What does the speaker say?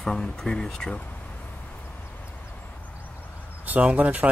From the previous drill. So I'm going to try